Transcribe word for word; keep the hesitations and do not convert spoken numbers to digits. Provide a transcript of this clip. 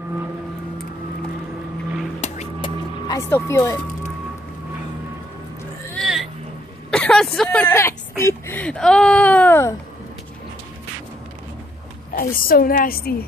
I still feel it. That's so nasty. Oh, that is so nasty.